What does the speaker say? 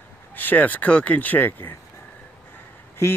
Chef's cooking chicken. He